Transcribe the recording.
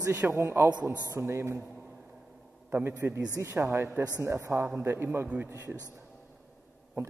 Verunsicherung auf uns zu nehmen, damit wir die Sicherheit dessen erfahren, der immer gütig ist und